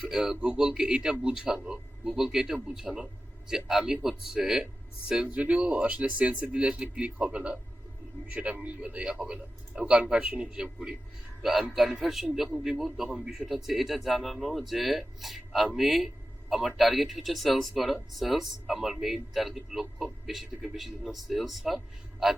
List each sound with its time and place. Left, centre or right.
0.0 s a man's voice: centre